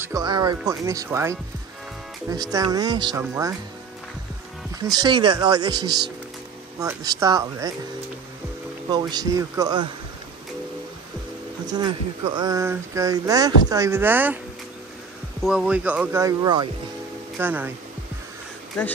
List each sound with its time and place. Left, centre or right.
0.0 s speech: centre
4.8 s speech: centre
8.9 s speech: centre
11.6 s speech: centre
15.4 s speech: centre